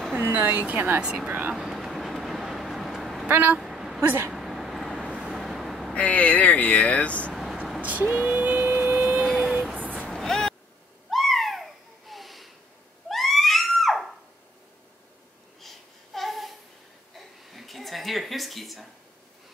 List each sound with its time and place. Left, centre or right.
0.1 s speech: right
1.0 s speech: centre
1.5 s vehicle: centre
3.3 s speech: right
3.5 s vehicle: centre
4.0 s speech: right
4.3 s vehicle: centre
5.9 s speech: left
7.8 s a sound: right
9.2 s a sound: centre
10.0 s vehicle: centre
11.1 s a sound: centre
15.6 s babbling: centre
17.5 s a sound: centre